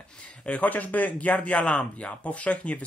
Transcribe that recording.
Chociażby Giardia lamblia, powszechnie